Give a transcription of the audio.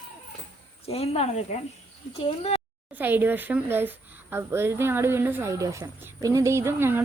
ചേമ്പാണിതൊക്കെ. ചേമ്പ് സൈഡ് വശം ഗൈസ്. ഇത് ഞങ്ങളുടെ വീടിന്റെ സൈഡ് വശം. പിന്നെ ഇതും ഞങ്ങളുടെ.